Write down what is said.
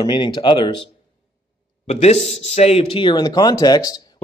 Meaning to others. But this saved here in the context